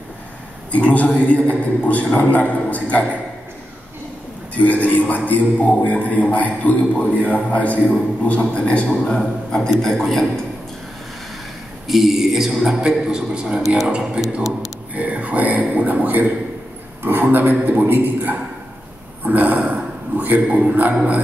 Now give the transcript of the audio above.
Incluso diría que hasta incursionó en las artes musicales. Si hubiera tenido más tiempo, hubiera tenido más estudios, podría haber sido incluso hasta en eso una artista descollante. Y eso es un aspecto de su personalidad. El otro aspecto fue una mujer profundamente política, una mujer con un alma.